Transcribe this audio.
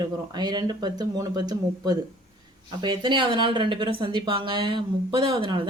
இருக்கிறோம். 2 10 3 10 30. அப்போ எத்தனையாவது நாள் ரெண்டு பேரும் சந்திப்பாங்க? 30வது நாள்.